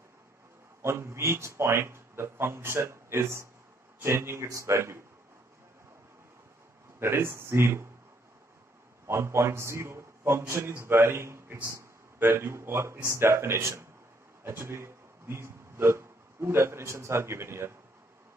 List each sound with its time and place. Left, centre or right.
0.8 s a man's voice: right
7.0 s a man's voice: right
9.0 s a man's voice: right